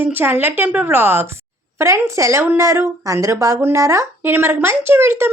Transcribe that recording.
Channel temple vlogs. Friends, ఎలా ఉన్నారు? అందరూ బాగున్నారా? నేను మనకు మంచి వీడియోతో.